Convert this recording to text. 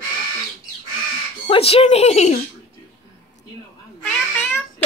What's your name?